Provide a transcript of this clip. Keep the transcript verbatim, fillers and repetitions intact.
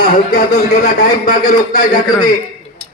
हलके हाथों से खेला, डायरेक्ट मार के रोकना है जाके।